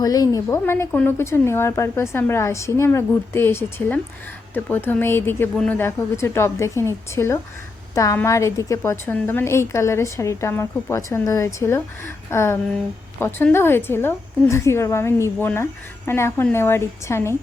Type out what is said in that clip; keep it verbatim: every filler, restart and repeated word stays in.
হলেই নেব, মানে কোনো কিছু নেওয়ার পারপাসে আমরা আসিনি, আমরা ঘুরতে এসেছিলাম। তো প্রথমে এইদিকে বুনু দেখো কিছু টপ দেখে নিচ্ছিল। তা আমার এদিকে পছন্দ, মানে এই কালারের শাড়িটা আমার খুব পছন্দ হয়েছিল, পছন্দ হয়েছিল, কিন্তু কী করবো আমি নিব না, মানে এখন নেওয়ার ইচ্ছা নেই।